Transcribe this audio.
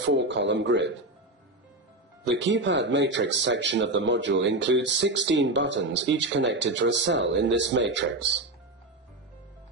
4-column grid. The keypad matrix section of the module includes 16 buttons, each connected to a cell in this matrix.